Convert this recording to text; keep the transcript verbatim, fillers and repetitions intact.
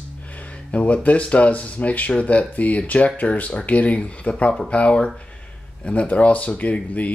And what this does is make sure that the injectors are getting the proper power and that they're also getting the